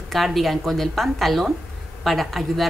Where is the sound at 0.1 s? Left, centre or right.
Centre.